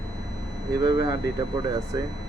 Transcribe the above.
এভাবে হাড্ডিটা পড়ে আছে।